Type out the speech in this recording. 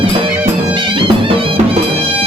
(no speech)